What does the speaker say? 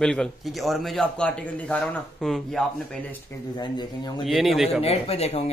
बिल्कुल। ठीक है। और मैं जो आपको आर्टिकल दिखा रहा हूँ ना, ये आपने पहले इसके डिजाइन देखे नहीं होंगे, ये नहीं देखा, नेट पे देखे होंगे।